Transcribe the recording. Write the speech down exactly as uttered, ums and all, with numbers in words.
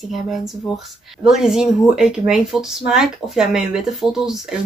Hebben enzovoort. Wil je zien hoe ik mijn foto's maak? Of ja, mijn witte foto's, dus.